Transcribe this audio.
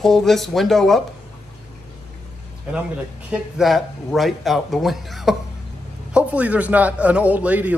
Pull this window up, and I'm gonna kick that right out the window. Hopefully there's not an old lady.